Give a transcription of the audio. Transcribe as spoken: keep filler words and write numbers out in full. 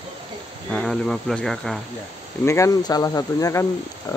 Nah, lima belas K K. Iya. Ini kan salah satunya kan.